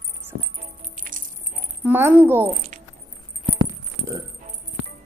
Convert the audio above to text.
Mango.